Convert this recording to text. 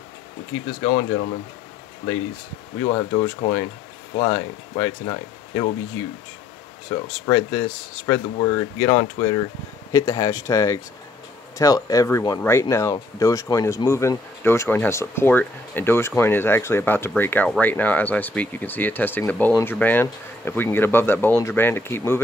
We keep this going, gentlemen, ladies. We will have Dogecoin flying by tonight. It will be huge. So spread this, spread the word, get on Twitter, hit the hashtags, tell everyone right now Dogecoin is moving, Dogecoin has support, and Dogecoin is actually about to break out right now as I speak. You can see it testing the Bollinger Band. If we can get above that Bollinger Band to keep moving.